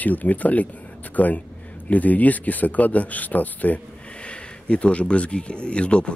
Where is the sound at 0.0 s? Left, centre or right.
Left.